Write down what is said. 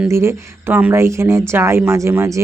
মন্দিরে। তো আমরা এখানে যাই মাঝে মাঝে।